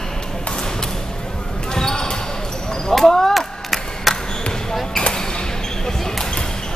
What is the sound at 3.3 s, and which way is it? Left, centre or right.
Chop, centre.